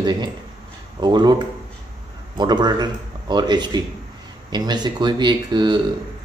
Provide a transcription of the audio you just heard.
देखें, overload, motor protector और HP, इनमें से कोई भी एक।